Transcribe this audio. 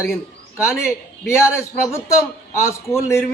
జరిగింది. కానీ బీఆర్ఎస్ ప్రభుత్వం ఆ స్కూల్.